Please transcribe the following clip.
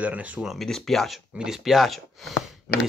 Nessuno. Mi dispiace, mi dispiace, mi